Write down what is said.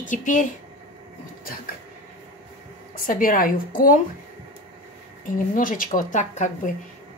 И теперь вот так собираю в ком и немножечко вот так как бы.